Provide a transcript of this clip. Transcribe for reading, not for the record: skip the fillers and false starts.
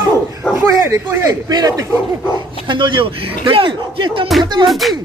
Coge aire, coge aire. Espérate, ya no llevo. Ya estamos aquí.